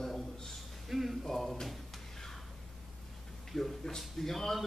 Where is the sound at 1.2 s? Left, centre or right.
Centre.